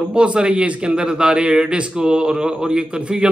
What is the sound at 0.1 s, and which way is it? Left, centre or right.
A man's voice, right.